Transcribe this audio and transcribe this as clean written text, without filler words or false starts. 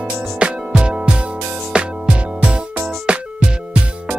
(no speech)